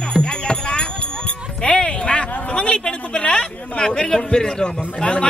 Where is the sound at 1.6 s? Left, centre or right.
Left.